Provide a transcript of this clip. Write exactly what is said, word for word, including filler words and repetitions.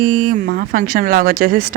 మా function vlog వచ్చేసి.